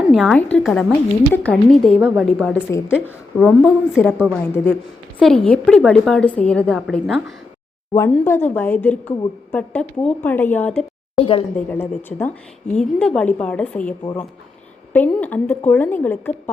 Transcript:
ஞாயிற்றுக்கிழமை இந்த கன்னி தெய்வ வழிபாடு செய்கிறது ரொம்பவும் சிறப்பு வாய்ந்தது. சரி, எப்படி வழிபாடு செய்கிறது அப்படின்னா, 9 வயதிற்கு உட்பட்ட பூப்படையாத குழந்தைகளை வச்சு தான் இந்த வழிபாடை செய்ய போகிறோம். அந்த குழந்தைங்களுக்கு.